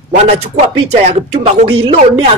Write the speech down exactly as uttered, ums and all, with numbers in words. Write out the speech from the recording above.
Wanachukua picha ya Kipchumba kokilo nea.